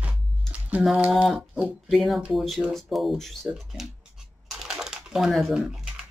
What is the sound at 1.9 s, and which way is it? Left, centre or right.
Speech, centre.